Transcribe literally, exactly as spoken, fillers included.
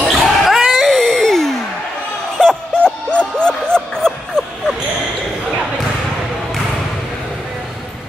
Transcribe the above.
Hey!